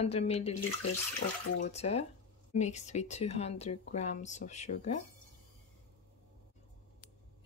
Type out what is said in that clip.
100 milliliters of water mixed with 200 grams of sugar.